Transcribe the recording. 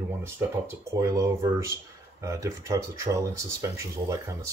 You want to step up to coilovers, different types of trailing suspensions, all that kind of